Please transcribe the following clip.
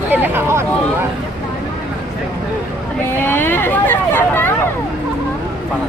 เห็นไหมคะอ่อนหัว แม่